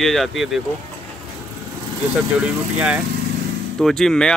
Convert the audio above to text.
ये जाती है। देखो ये सब जड़ी बूटियाँ हैं। तो जी मैं।